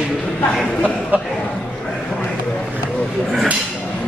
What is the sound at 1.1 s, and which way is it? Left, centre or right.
Speech, right.